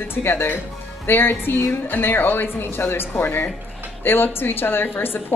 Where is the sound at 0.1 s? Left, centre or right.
Left.